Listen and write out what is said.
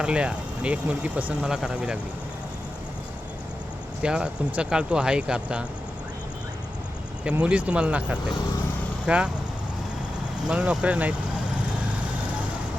नाकारल्या आणि एक मुलगी पसंत मला करावी लागली. त्या तुमचा काळ तो आहे का आता? त्या मुलीच तुम्हाला नाकारतात का? तुम्हाला नोकऱ्या नाहीत.